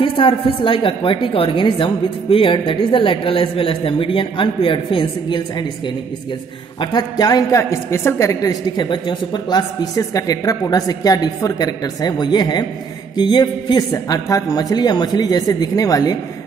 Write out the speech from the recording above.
Fish are fish like aquatic organism with paired, that is the lateral as well as the median unpaired fins, gills and scales. अर्थात क्या इनका special characteristic है बच्चों, super class fishes का Tetrapoda से क्या differ characters है, वो ये है कि ये फिश अर्थात मछली या मछली जैसे दिखने वाले।